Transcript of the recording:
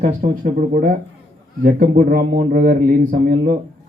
కష్టం వచ్చినప్పుడు కూడా జక్కంపూడి రామ్మోహన్ రావు గారు లేని సమయంలో